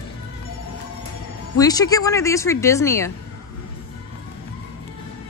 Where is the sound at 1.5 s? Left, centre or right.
Centre.